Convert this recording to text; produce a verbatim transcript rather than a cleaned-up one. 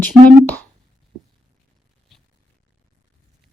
Management.